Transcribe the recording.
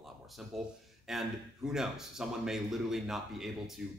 A lot more simple. And who knows, someone may literally not be able to